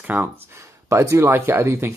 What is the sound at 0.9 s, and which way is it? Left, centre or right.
Speech, right.